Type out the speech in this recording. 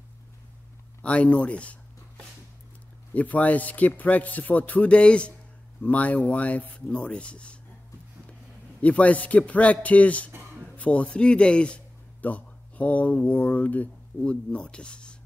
I notice. If I skip practice for 2 days, my wife notices. If I skip practice for 3 days, the whole world would notice.